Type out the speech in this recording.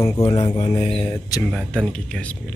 Engko nang gone jembatan iki, guys.